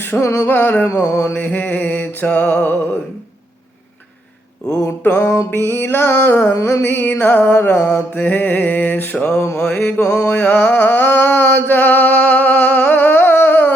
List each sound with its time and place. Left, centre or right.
0.2 s mantra: left
0.4 s mantra: left
0.9 s mantra: left
1.3 s mantra: left
5.1 s mantra: left
6.6 s mantra: left
6.8 s mantra: left
9.2 s mantra: left
9.6 s mantra: left
10.2 s a sound: left